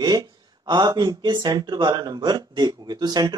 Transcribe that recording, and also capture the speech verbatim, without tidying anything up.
आप इनके सेंटर वाला नंबर देखोगे। तो सेंटर।